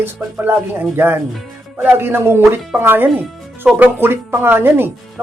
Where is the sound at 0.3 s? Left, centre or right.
Right.